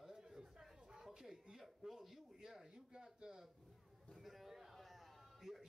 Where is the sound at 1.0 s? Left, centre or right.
Centre.